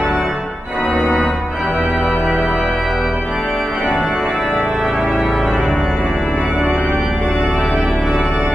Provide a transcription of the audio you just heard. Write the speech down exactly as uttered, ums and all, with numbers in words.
(no speech)